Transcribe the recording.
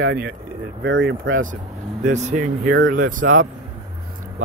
Telling you, it's very impressive. This thing here lifts up.